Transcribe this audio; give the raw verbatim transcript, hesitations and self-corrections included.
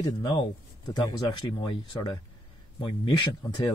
Didn't know that that Yeah. was actually my sort of my mission until.